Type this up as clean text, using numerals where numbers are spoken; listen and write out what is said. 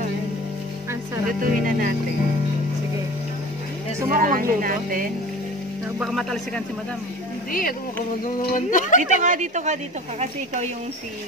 Ang sarap. Lutuin na natin. Sige. Gusto mo ako magluto? Natin. Baka matalsikan si madam. Hindi, ako makamagluto. Dito ka, dito ka, dito ka. Kasi ikaw yung si.